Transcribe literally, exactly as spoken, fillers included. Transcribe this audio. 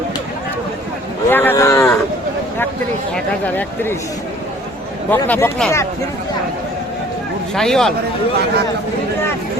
এক হাজার একত্রিশ। এক হাজার একত্রিশ। বকনা, বকনা, শাহিওয়াল।